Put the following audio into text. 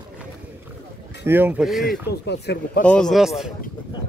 Имам пък. Ей, този път серго пак. О, здрасти.